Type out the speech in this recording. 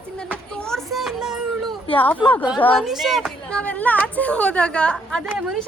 ನನ್ನ ತೋರ್ಸೇ ಇಲ್ಲ ಇವಳು. ಯಾವ ವ್ಲಾಗ್? ಮನುಷ್ಯ, ನಾವೆಲ್ಲ ಆಚೆ ಹೋದಾಗ ಅದೇ ಮನುಷ್ಯ.